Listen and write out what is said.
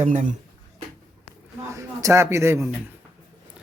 એમને એમ ચા આપી દે મમ્મીને.